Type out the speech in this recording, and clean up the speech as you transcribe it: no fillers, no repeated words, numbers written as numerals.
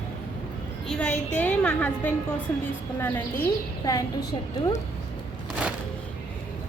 ఇవైతే మా హస్బెండ్ కోసం తీసుకున్నానండి, ప్యాంటు షర్టు.